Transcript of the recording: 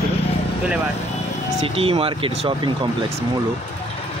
City market shopping complex ಮೂಲು.